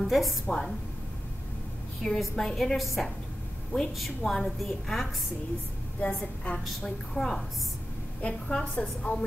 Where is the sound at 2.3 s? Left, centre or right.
Centre.